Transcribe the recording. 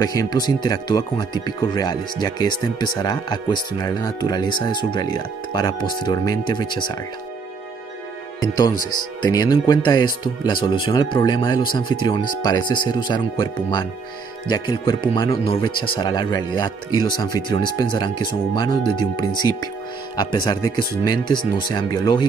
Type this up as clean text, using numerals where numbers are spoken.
Ejemplo, si interactúa con atípicos reales, ya que éste empezará a cuestionar la naturaleza de su realidad, para posteriormente rechazarla. Entonces, teniendo en cuenta esto, la solución al problema de los anfitriones parece ser usar un cuerpo humano, ya que el cuerpo humano no rechazará la realidad y los anfitriones pensarán que son humanos desde un principio, a pesar de que sus mentes no sean biológicas.